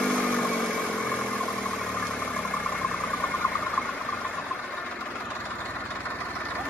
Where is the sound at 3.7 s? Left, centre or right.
Left.